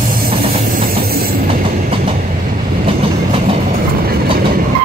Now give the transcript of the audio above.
(no speech)